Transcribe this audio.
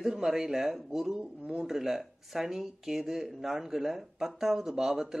எதிர்மறையில குரு 3ல, சனி கேது 4ல, 10வது பாவத்துல.